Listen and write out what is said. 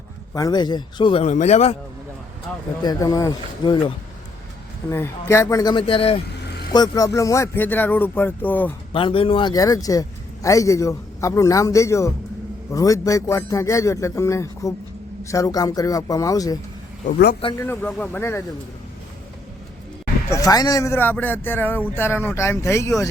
ભાણભાઈ છે. શું ભાઈ, મજામાં? અત્યારે તમે જોઈ લો, અને ક્યાંય પણ ગમે ત્યારે કોઈ પ્રોબ્લેમ હોય ફેદરા રોડ ઉપર તો ભાણભાઈનું આ ગેરેજ છે, આવી જજો. આપણું નામ દેજો, રોહિતભાઈ ક્વાટના કહેજો, એટલે તમને ખૂબ સારું કામ કરી આપવામાં આવશે. તો બ્લોગ કન્ટિન્યુ બ્લોગમાં બને રહેજો મિત્રો. તો ફાઇનલી મિત્રો, આપણે અત્યારે હવે ઉતારાનો ટાઈમ થઈ ગયો છે.